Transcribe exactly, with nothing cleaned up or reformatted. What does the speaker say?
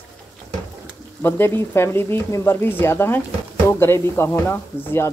बंदे भी, फैमिली भी, मेंबर भी ज़्यादा हैं तो ग्रेवी का होना ज़्यादा।